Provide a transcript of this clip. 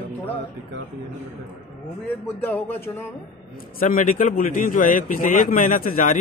थोड़ा वो भी एक मुद्दा होगा चुनाव में। Sir, medical bulletin जो है पिछले एक महीना से जारी।